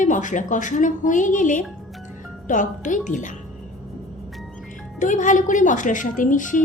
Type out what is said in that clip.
মশলা কষানো হয়ে গেলে টক দই দিলাম। দই ভালো করে মশলার সাথে মিশিয়ে।